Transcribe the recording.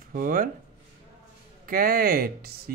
For cat.